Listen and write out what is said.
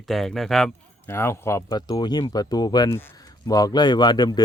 แตกนะครับเอาขอบประตูหิ้มประตูเพิ่นบอกเลยว่าเดิม